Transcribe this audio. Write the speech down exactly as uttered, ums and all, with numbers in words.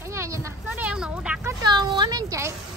Cả nhà nhìn nè, nó đeo nụ đặc hết trơn luôn á mấy anh chị.